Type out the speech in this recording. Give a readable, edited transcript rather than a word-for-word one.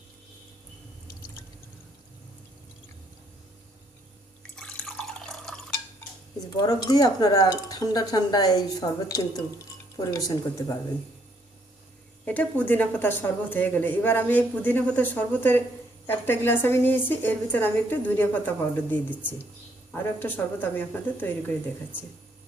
বরফ দিয়ে আপনারা ঠান্ডা ঠান্ডা এই শরবত কিন্তু পরিবেশন করতে পারবেন। এটা পুদিনা পাতার শরবত হয়ে গেলে। এবার আমি এই পুদিনা পাতার শরবতের একটা গ্লাস আমি নিয়েছি, এর ভিতরে আমি একটু ধনিয়া পাতা পাউডার দিয়ে দিচ্ছি। আরও একটা শরবত আমি আপনাদের তৈরি করে দেখাচ্ছি।